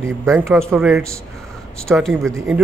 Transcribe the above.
The bank transfer rates, starting with the Indian.